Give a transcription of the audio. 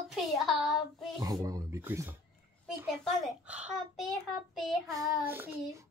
Happy happy。あ、ごめんごめん、びっくりした。見てパネ。 Happy happy happy。